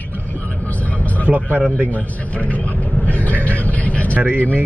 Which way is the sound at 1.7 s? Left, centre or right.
Left.